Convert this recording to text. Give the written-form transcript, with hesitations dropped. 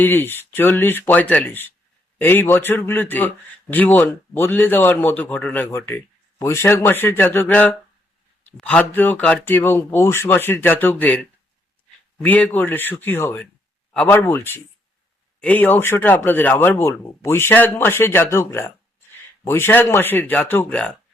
30, 40, 45 এই বছরগুলোতে জীবন বদলে দেওয়ার মতো ঘটনা ঘটে। বৈশাখ মাসের জাতকরা ভাদ্র, কার্তিক এবং পৌষ মাসের জাতকদের বিয়ে করলে সুখী হবেন। আবার বলছি, এই অংশটা আপনাদের আবার বলবো। বৈশাখ মাসের জাতকরা।